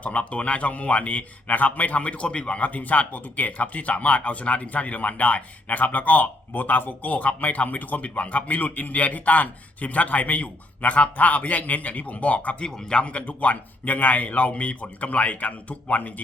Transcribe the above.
สำหรับตัวหน้าช่องเมื่อวานนี้นะครับไม่ทำให้ทุกคนผิดหวังครับทีมชาติโปรตุเกสครับที่สามารถเอาชนะทีมชาติเยอรมันได้นะครับแล้วก็โบตาโฟโกครับไม่ทำให้ทุกคนผิดหวังครับมีหลุดอินเดียที่ต้านทีมชาติไทยไม่อยู่นะครับถ้าเอาไปแยกเน้นอย่างที่ผมบอกครับที่ผมย้ำกันทุกวันยังไงเรามีผลกำไรกันทุกวันจริงๆ